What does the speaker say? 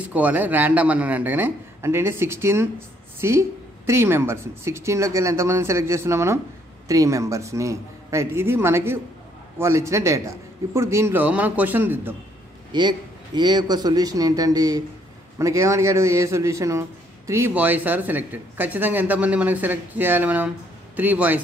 తీసుకోవాలి ర్యాండమ్ అని అంటేనే అంటే ఏంటి? 16 C 3 members. 16లోకి వెళ్ళి ఎంతమందిని సెలెక్ట్ చేస్తున్నాం మనం? 3 మెంబర్స్ని, రైట్. ఇది మనకి వాళ్ళు ఇచ్చిన డేటా. ఇప్పుడు దీంట్లో మనం క్వశ్చన్ దిద్దాం. ఏ యొక్క సొల్యూషన్ ఏంటండి? మనకేమడిగాడు? ఏ solution? 3 boys are selected. ఖచ్చితంగా ఎంతమంది మనకి సెలెక్ట్ చేయాలి మనం? 3 బాయ్స్.